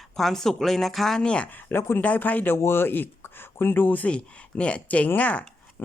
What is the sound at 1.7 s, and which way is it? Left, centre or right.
Speech, left.